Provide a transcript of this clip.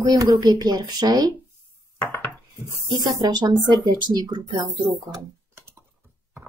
Dziękuję grupie pierwszej i zapraszam serdecznie grupę drugą.